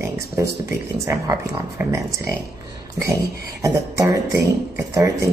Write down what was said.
Things, but those are the big things that I'm harping on for men today. Okay. And the third thing